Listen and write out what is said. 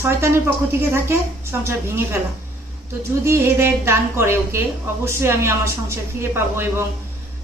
শয়তানের পক্ষ থেকে থাকে সংসার ভেঙে ফেলা। তো যদি হেদায়েত দান করে ওকে, অবশ্যই আমি আমার সংসার ফিরে পাবো এবং।